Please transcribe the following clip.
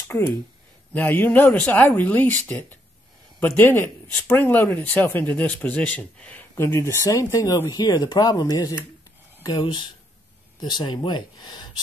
Screw. Now you notice I released it, but then it spring-loaded itself into this position. I'm going to do the same thing over here. The problem is it goes the same way.